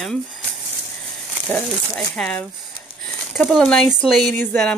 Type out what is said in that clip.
Because I have a couple of nice ladies that I'm